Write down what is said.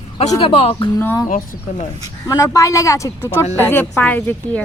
অসুখে বক। মানে ওর পায়ে লাগে আছে একটু ছোট্ট। যে পায়ে যে কি।